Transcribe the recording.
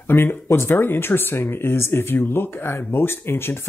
I mean, what's very interesting is if you look at most ancient